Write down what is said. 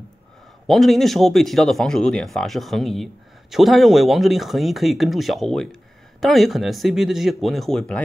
王哲林那时候被提到的防守优点反而是横移，球探认为王哲林横移可以跟住小后卫，当然也可能 CBA 的这些国内后卫本来。